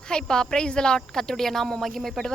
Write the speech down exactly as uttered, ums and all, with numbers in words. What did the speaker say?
ஹைப்பா, price the Lord. கர்த்தருடைய நாமம் மகிமைப்படுவதாக.